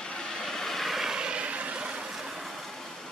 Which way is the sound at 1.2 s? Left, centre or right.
Right.